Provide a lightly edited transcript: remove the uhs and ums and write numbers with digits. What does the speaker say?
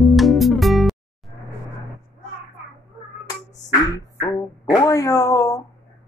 Seafood boil.